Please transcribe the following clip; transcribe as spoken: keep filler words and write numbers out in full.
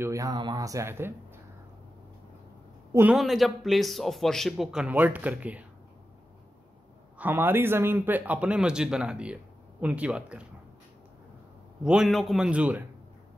जो यहाँ वहाँ से आए थे, उन्होंने जब place of worship को कन्वर्ट करके हमारी ज़मीन पे अपने मस्जिद बना दिए, उनकी बात कर रहा हूँ, वो इन लोगों को मंजूर है।